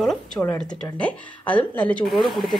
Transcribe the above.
ചോളം എടുത്തിട്ടുണ്ട്. അതും നല്ല ചൂടോട് കൂടി.